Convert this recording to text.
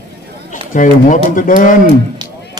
ใส่หัวเป็นตัวเดิน